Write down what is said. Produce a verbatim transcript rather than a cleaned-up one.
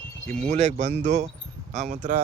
ಈ ಮೂಲೆಗೆ ಬಂದು ಆ, ಒಂಥರ.